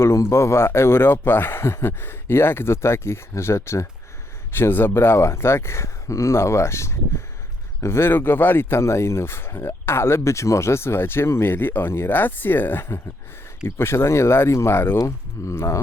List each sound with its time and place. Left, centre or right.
0.0 s speech: left